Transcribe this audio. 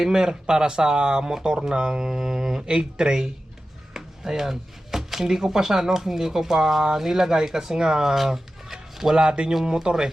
Primer para sa motor ng egg tray. Ayan. Hindi ko pa siya, no? Hindi ko pa nilagay kasi nga wala din yung motor eh.